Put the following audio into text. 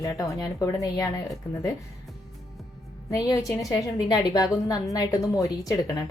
കേട്ടോ. ഞാനിപ്പോൾ ഇവിടെ നെയ്യാണ് വെക്കുന്നത്. നെയ്യ് ഒഴിച്ചതിന് ശേഷം ഇതിന്റെ അടിഭാഗം ഒന്ന് നന്നായിട്ടൊന്ന് മൊരിയിച്ചെടുക്കണം.